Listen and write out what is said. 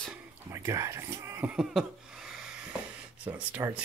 Oh my God. So it starts